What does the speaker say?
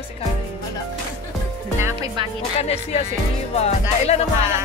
Si Karen. Na ako'y bahin. O kani siya si Eva. Kailan na mo ana?